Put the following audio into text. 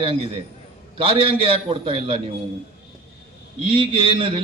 ಕಾರ್ಯಾಂಗ ಇದೆ, ಕಾರ್ಯಾಂಗ ಯಾಕೆ ಕೊಡ್ತಾ ಇಲ್ಲ ನೀವು? ಈಗ ಏನು?